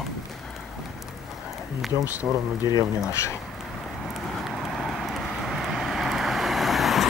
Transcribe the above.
Идем в сторону деревни нашей.